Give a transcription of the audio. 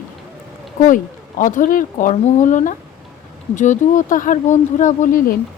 কই, অধরের কর্ম হল না? যদু ও তাহার বন্ধুরা বলিলেন,